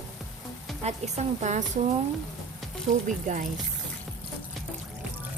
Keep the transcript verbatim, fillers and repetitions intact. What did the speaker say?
At isang basong tubig, guys.